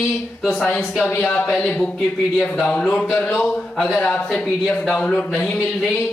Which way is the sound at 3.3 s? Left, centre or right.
Centre.